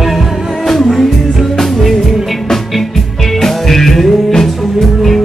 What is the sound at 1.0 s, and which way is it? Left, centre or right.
Music, centre.